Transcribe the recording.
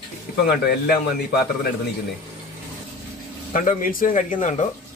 ഇപ്പം കണ്ടോ, എല്ലാം വന്ന് ഈ പാത്രത്തിനടുത്ത് നിൽക്കുന്നേ. കണ്ടോ, മീൽസും കഴിക്കുന്നുണ്ടോ?